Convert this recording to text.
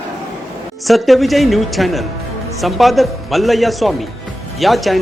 Satyavijay news channel, संपादक मल्लय्या स्वामी या channel.